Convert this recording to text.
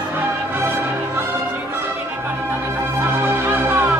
Capuchino que tiene carita de cansado.